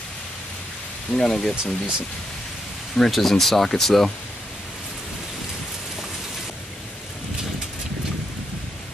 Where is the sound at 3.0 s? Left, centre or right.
Centre.